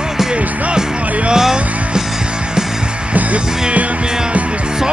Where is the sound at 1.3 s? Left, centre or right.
Right.